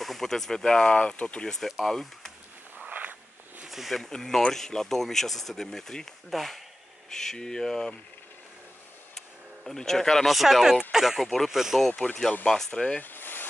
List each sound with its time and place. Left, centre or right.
0.0 s speech: centre
2.9 s a sound: right
3.6 s speech: centre
4.1 s speech: centre
9.7 s speech: centre
11.2 s speech: centre
11.5 s speech: centre
12.4 s speech: centre
13.0 s a sound: left